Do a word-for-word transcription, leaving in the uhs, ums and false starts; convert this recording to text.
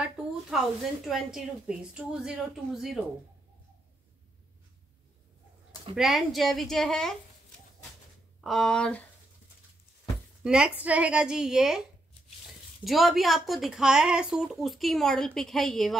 Two thousand twenty rupees, two zero two zero. Brand Jai Vijay है। और next रहेगा जी ये जो अभी आपको दिखाया है सूट, उसकी मॉडल पिक है ये।